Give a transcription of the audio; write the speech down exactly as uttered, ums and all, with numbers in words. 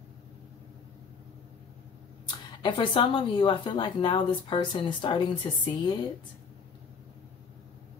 And for some of you, I feel like now this person is starting to see it.